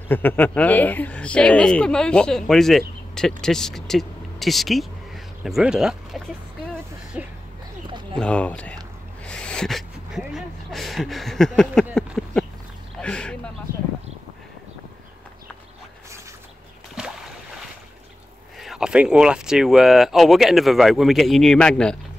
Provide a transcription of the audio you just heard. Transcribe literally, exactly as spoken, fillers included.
Yeah, shameless Hey, promotion. What, what is it? T tisk Tisky? Never heard of that. A tisku, a tissue. I don't know. Oh dear. Don't ask questions, just go with it. That should be my motto. I think we'll have to. Uh, oh, we'll get another rope when we get your new magnet.